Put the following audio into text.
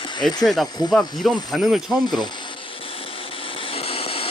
애초에 나 고박 이런 반응을 처음 들어.